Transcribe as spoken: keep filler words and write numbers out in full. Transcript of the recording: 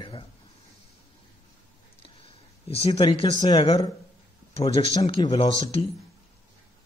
इसी तरीके से अगर प्रोजेक्शन की वेलोसिटी।